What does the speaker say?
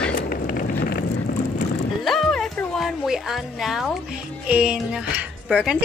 Hello everyone, we are now in Burgundy.